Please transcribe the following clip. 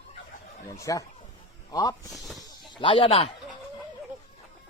Ayan siya. Ops! Laya na.